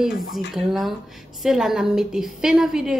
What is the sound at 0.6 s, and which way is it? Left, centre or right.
A woman's voice, centre.